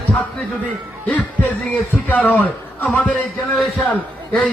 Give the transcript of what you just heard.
ছাত্রী যদি ইভটিজিং এর শিকার হয়, আমাদের এই জেনারেশন এই।